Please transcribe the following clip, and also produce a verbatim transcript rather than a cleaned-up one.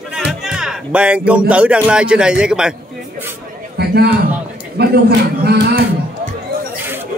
Bàn công tử đang like trên này nha các bạn. Thạch Hà, bất động sản Hà An.